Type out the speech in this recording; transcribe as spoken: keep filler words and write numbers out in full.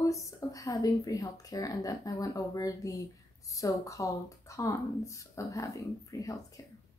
Of having free healthcare, and then I went over the so-called cons of having free healthcare.